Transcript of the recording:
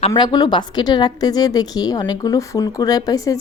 আমড়াগুলো বাস্কেটে রাখতে যেয়ে দেখি অনেকগুলো ফুল কুড়ায় পাইছে।